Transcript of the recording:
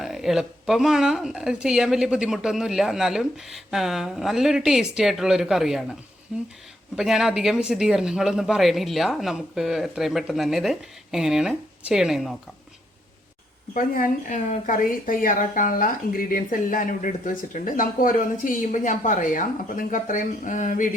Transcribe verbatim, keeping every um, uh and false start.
എളുപ്പമാണ് ചെയ്യാൻ, വലിയ ബുദ്ധിമുട്ടൊന്നുമില്ല. എന്നാലും നല്ലൊരു ടേസ്റ്റി ആയിട്ടുള്ളൊരു കറിയാണ്. അപ്പം ഞാൻ അധികം വിശദീകരണങ്ങളൊന്നും പറയണില്ല. നമുക്ക് എത്രയും പെട്ടെന്ന് തന്നെ ഇത് എങ്ങനെയാണ് ചെയ്യണമെന്ന് നോക്കാം. അപ്പം ഞാൻ കറി തയ്യാറാക്കാനുള്ള ഇൻഗ്രീഡിയൻസ് എല്ലാം ഇവിടെ എടുത്തു വെച്ചിട്ടുണ്ട്. നമുക്ക് ഓരോന്ന് ചെയ്യുമ്പോൾ ഞാൻ പറയാം. അപ്പം നിങ്ങൾക്ക് അത്രയും വീഡിയോ.